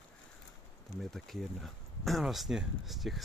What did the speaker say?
Tam je taky jedna vlastně z těch.